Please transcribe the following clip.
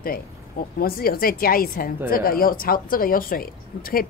对，我是有再加一层，这个有草，这个有水，可以。